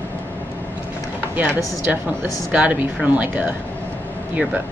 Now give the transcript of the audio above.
Yeah, this is definitely, this has got to be from like a yearbook.